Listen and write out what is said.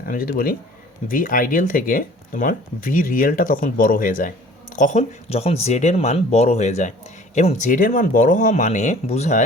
আমি যদি বলি ভি আইডিয়াল থেকে তোমার ভি রিয়েলটা তখন বড় হয়ে যায়। কখন? যখন জেডের মান বড় হয়ে যায়। এবং জেডের মান বড় হওয়া মানে বোঝায়।